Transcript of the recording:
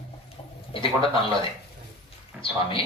ఇది కూడా దానిలోదే స్వామి.